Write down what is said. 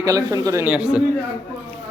Collection করে নিয়ে আসছে।